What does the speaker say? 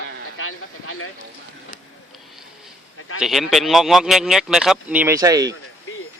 จะเห็นเป็นงอกงอกแงกแงกนะครับ นี่ไม่ใช่